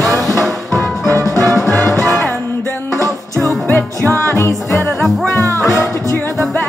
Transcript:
And then those two-bit Johnnies did it up round to cheer the back.